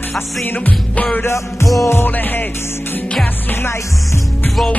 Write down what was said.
I seen them, word up, all the heads. Castle Knights, we roll.